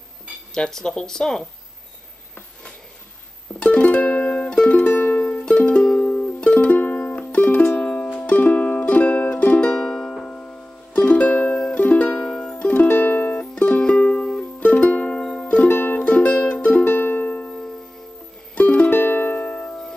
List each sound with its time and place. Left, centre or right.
0.6 s speech: centre
3.5 s music: left
12.8 s music: left
16.0 s music: left